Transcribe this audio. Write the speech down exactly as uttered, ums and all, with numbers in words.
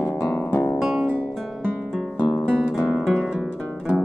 (no speech)